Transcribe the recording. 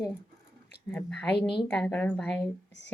আর ভাই নেই, তার কারণ ভাইয়ের।